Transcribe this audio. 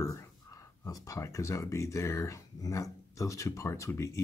Of pi, because that would be there, and that those two parts would be